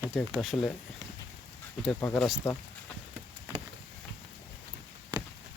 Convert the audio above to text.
এটা একটা আসলে এটার পাকা রাস্তা।